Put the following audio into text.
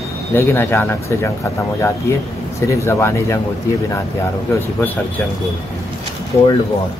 लेकिन अचानक से जंग ख़त्म हो जाती है, सिर्फ ज़बानी जंग होती है बिना हथियारों के, उसी को सर्द जंग बोलते हैं। Cold war.